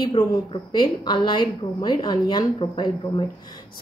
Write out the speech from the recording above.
Bromopropane, allyl bromide and N-propyl bromide.